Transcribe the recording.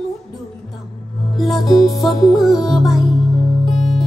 Đường tàu lất phất mưa bay.